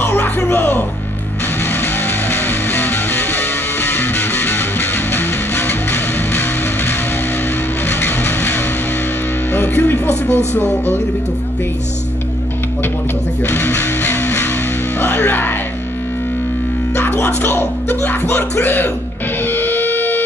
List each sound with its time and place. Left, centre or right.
0.0 s music: left
1.7 s music: left
7.9 s vehicle: left
9.8 s speech: left
13.4 s speech: left
15.0 s speech: left
17.1 s speech: left
19.4 s music: left